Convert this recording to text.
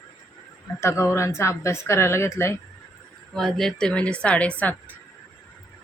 आता गौरांचा अभ्यास करायला घेतलाय. वाजले ते म्हणजे 7:30.